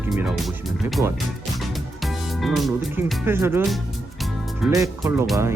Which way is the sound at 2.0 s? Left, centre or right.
Centre.